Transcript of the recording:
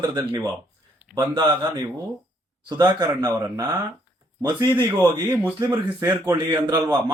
ನೀವು ಬಂದಾಗ ನೀವು ಸುಧಾಕರಣ್ಣವರನ್ನ ಮಸೀದಿಗೆ ಹೋಗಿ ಮುಸ್ಲಿಮರಿಗೆ ಸೇರ್ಕೊಳ್ಳಿ ಅಂದ್ರಲ್ವಾ?